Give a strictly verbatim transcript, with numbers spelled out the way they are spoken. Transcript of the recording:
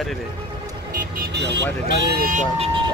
Why did it? Yeah, why did it?